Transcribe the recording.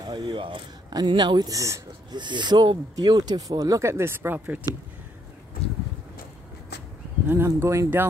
And now it's so beautiful. Look at this property. And I'm going down.